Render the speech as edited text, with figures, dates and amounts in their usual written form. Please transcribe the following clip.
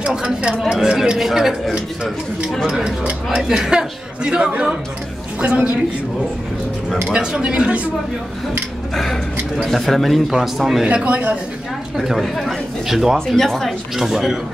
Je suis en train de faire Laurent. Ouais. Dis donc, Arnaud, je vous présente Guy Lux, version 2010. Elle a fait la maline pour l'instant, mais. La chorégraphe. D'accord. J'ai le droit? C'est Mia Frye. Je t'envoie.